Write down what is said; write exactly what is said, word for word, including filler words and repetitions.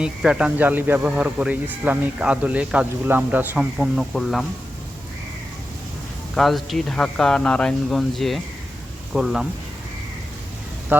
Pattern জালি ব্যবহার করে ইসলামিক আদলে কাজগুলো আমরা সম্পন্ন করলাম। কাজটি ঢাকা নারায়ণগঞ্জে করলাম। তা।